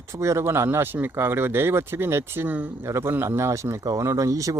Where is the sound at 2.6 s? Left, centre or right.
Centre.